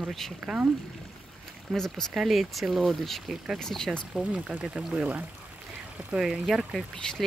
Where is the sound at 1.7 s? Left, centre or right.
Centre.